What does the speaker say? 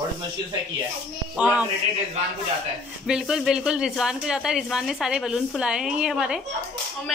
बहुत मुश्किल से किया है, पूरा क्रेडिट रिजवान को जाता है। बिल्कुल बिल्कुल, रिजवान को जाता है। रिजवान ने सारे बलून फुलाए हैं ये हमारे।